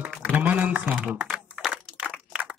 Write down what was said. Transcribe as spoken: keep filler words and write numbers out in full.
Brahmanand Sahu.